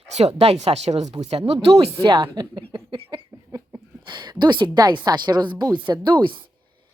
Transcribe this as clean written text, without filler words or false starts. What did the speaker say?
Все, дай Саші розбуться. Ну, Дуся! Дусік, дай Саші розбуться, Дусь!